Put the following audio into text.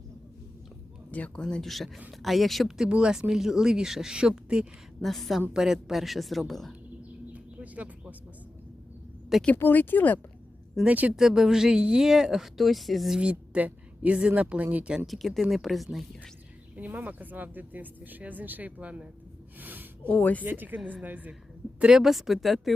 Дякую, Надюша. А якщо б ти була сміливіша, що б ти насамперед перше зробила? Полетіла б в космос. Так і полетіла б? Значить, в тебе вже є хтось звідти, із інопланетян, тільки ти не признаєшся. Мені мама казала в дитинстві, що я з іншої планети. Ось, Я тільки не знаю, з якої. Треба спитати.